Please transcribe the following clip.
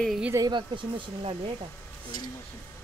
ही जाई बघ कशी मशीन लावली आहे का.